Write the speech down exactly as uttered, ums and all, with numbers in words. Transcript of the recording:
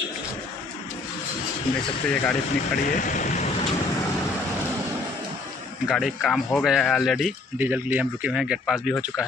देख सकते हैं ये गाड़ी अपनी खड़ी है, गाड़ी काम हो गया है ऑलरेडी। डीजल के लिए हम रुके हुए हैं, गेट पास भी हो चुका है।